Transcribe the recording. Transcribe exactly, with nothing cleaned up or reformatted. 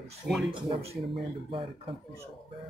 twenty twenty. Never seen a man divide a country so bad.